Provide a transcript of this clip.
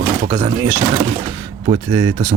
Pokazaniu jeszcze takich płyt, to są.